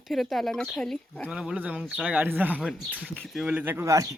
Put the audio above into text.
फिरत आला ना खाली. तुम्हाला बोलत मग चला गाडी जा आपण, किती बोलले नको गाडी.